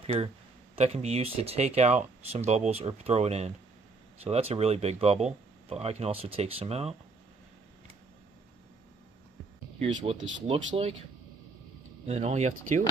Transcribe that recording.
Here that can be used to take out some bubbles or throw it in. So that's a really big bubble, but I can also take some out. Here's what this looks like. And then all you have to do